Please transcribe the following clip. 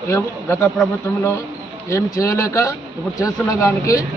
గత ప్రభుత్వంలో ఏమి చేయలేక ఇప్పుడు చేస్తున్న దానికి.